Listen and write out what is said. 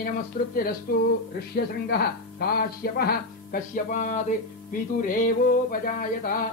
नमस्तृप्तिरस्तु। ऋष्यशृङ्गः काश्यपः कश्यपात् पितुरेवोपजायत।